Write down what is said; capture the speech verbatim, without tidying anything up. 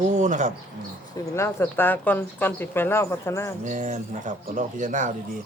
นะครับอืม ซื้อลาวสตาร์ก่อนก่อนสิไปลาวพัฒนา แม่นนะครับก็ลองพิจารณาเอาดี